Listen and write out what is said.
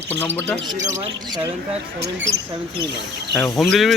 Phone নম্বরটা? 8017572 739। হ্যাঁ, home delivery.